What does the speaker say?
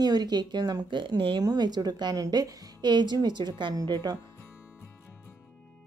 ഈ ഒരു കേക്കിൽ നമുക്ക് നെയിമും വെച്ച് കൊടുക്കാനുണ്ട്, ഏജും വെച്ച് കൊടുക്കാനുണ്ട് കേട്ടോ.